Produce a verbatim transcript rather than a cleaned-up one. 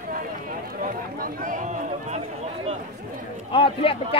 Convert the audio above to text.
អធ្លាក់ប